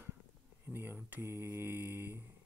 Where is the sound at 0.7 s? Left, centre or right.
Right.